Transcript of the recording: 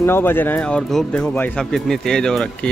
9 बज रहे हैं और धूप देखो भाई साहब कितनी तेज़ हो रखी।